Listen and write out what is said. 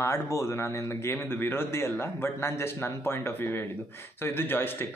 ಮಾಡ್ಬೋದು, ನಾನೇನು ಗೇಮಿಂದು ವಿರೋಧಿ ಅಲ್ಲ, ಬಟ್ ನಾನು ಜಸ್ಟ್ ನನ್ನ point of view ಹೇಳಿದ್ದು. ಸೊ ಇದು ಜಾಯ್ಸ್ಟಿಕ್.